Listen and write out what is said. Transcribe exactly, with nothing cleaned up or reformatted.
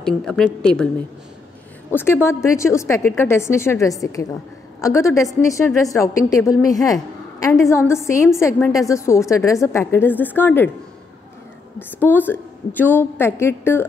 अपने टेबल में। उसके बाद ब्रिज उस पैकेट का डेस्टिनेशन एड्रेस देखेगा। अगर तो destination address routing table में है and is on the same segment as the source address, the packet is discarded. Suppose जो पैकेट।